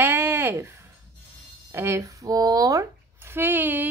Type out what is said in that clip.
F. F for fish.